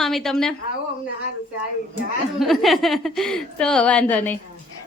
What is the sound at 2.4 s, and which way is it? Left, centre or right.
A woman's voice, centre.